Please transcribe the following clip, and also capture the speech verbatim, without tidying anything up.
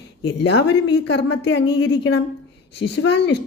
എല്ലാവരും ഈ കർമ്മത്തെ അംഗീകരിക്കണം. ശിശുപാലന്.